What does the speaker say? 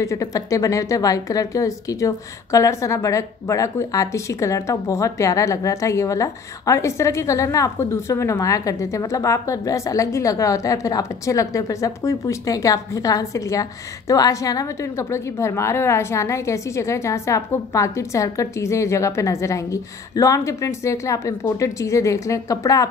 छोटे पत्ते बने हुए थे वाइट कलर के, और इसकी जो कलर था ना बड़ा बड़ा कोई आतिशी कलर था, बहुत प्यारा लग रहा था ये वाला। और इस तरह के कलर ना आपको दूसरों में नुमाया कर देते हैं, मतलब आपका ड्रेस अलग ही लग रहा होता है, फिर आप अच्छे लगते हो, फिर सब कोई पूछते हैं कि आपने कहाँ से लिया। तो आशियाना में तो इन कपड़ों की भरमार है, और आशियाना एक ऐसी जगह है जहाँ से आपको मार्केट से हर कर चीज़ें इस जगह पर नज़र आएंगी। लॉन के प्रिंट्स देख लें आप, इंपोर्टेड चीज़ें देख लें, कपड़ा।